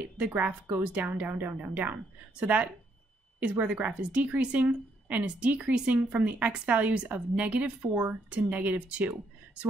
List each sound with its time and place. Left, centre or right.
0.2 s a woman's voice: right
1.3 s speech: right
2.4 s a woman's voice: right